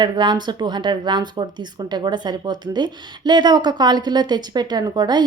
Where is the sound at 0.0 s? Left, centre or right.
Right.